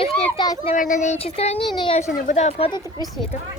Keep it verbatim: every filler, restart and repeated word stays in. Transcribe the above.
Не так, наверное, на іншій стороні, але я вже не буду обходити по світу.